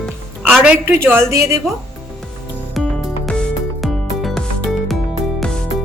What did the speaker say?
আরও একটু জল দিয়ে দেব।